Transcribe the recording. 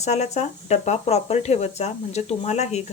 मसाल्याचा डब्बा प्रॉपर ठेवत जा, म्हणजे तुम्हालाही.